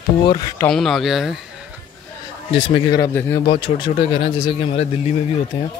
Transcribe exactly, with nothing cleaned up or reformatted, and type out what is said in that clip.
Poor town आ गया है, जिसमें कि अगर आप देखेंगे बहुत छोटे छोटे घर हैं, जैसे कि हमारे दिल्ली में भी होते हैं।